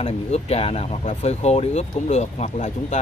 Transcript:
Này mình ướp trà nè, hoặc là phơi khô đi ướp cũng được, hoặc là chúng ta.